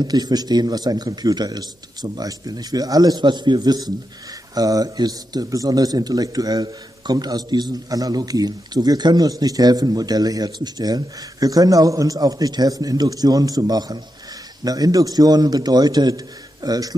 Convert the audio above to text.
Endlich verstehen, was ein Computer ist, zum Beispiel. Nicht? Alles, was wir wissen, ist besonders intellektuell, kommt aus diesen Analogien. So, wir können uns nicht helfen, Modelle herzustellen. Wir können uns auch nicht helfen, Induktionen zu machen. Na, Induktion bedeutet,